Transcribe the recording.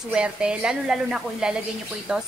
Swerte, lalo-lalo na kung ilalagay niyo po ito.